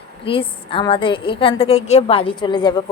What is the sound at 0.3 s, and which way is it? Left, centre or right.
A woman's voice, centre.